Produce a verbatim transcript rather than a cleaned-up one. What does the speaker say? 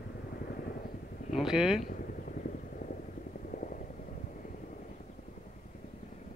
Okay.